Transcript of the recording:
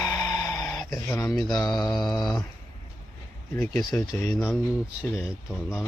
대단합니다. 이렇게 해서 저희 난실에 또.